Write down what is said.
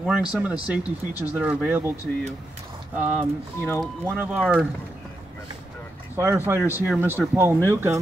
Wearing some of the safety features that are available to you. You know, one of our firefighters here, Mr. Paul Newcomb,